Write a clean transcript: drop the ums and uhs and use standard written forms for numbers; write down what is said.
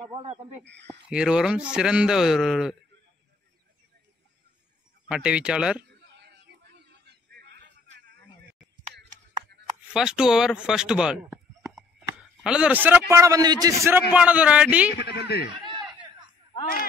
இருவரும் சிறந்த ஒரு மட்டை வீச்சாளர். First over first ball. நல்லது ஒரு சிறப்பான பந்து வீச்சு, சிறப்பானது ஒரு அடி.